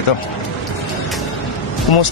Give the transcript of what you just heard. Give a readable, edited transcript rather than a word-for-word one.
Ito. Kumusta?